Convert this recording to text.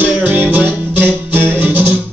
Merry way.